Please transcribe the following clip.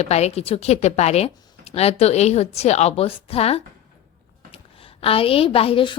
পারে, কিছু খেতে পারে। তো এই হচ্ছে অবস্থা। আর এই বাইরে।